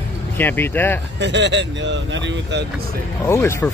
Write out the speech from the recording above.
You can't beat that. No, not even without the stick. O is for